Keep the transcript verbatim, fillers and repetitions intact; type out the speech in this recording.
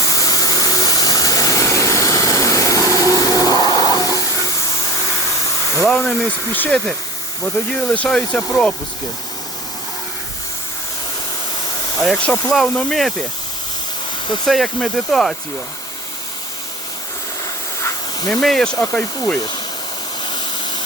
Головне не спішити, бо тоді лишаються пропуски. А якщо плавно мити, то це як медитація. Не миєш, а кайфуєш.